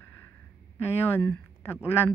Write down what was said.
Ngayon, tag-ulan.